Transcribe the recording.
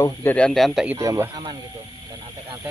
Dari antek-antek gitu ya, Mbah? Aman gitu. Dan antek-antek.